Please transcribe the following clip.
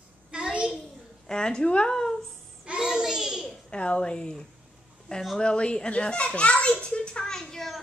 Ellie. And who else? Lily. Ellie. And Lily and Esther. You said Ellie 2 times. You're